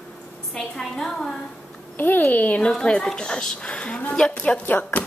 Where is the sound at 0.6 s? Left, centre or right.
Centre.